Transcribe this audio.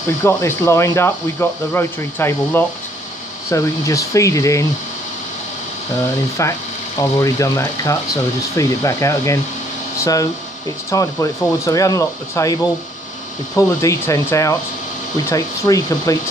We've got this lined up, we've got the rotary table locked, so we can just feed it in. And in fact, I've already done that cut, so we'll just feed it back out again. So it's time to pull it forward. So we unlock the table, we pull the detent out, we take three complete